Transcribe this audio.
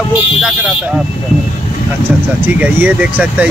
वो पूजा कराता है। अच्छा अच्छा, ठीक है। ये देख सकते हैं।